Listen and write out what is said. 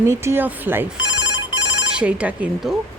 Of life, সেইটা কিন্তু।